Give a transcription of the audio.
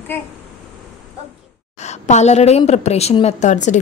പലരുടെയും preparation methods.